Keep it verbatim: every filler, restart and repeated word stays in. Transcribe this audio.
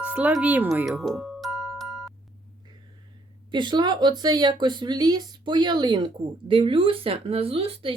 Славімо Його! Пішла оце якось в ліс по ялинку, дивлюся, назустріч.